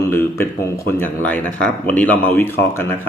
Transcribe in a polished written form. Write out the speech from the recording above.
หรือเป็นมงคลอย่างไรนะครับ วันนี้เรามาวิเคราะห์กันนะครับ